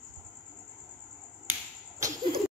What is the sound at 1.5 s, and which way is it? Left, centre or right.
Cricket, right.